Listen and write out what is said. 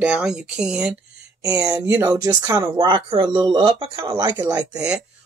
Down, you can, and you know, just kind of rock her a little up. I kind of like it like that.